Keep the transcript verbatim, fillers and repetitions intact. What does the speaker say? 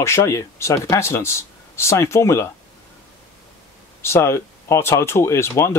I'll show you. So capacitance, same formula. So R total is one.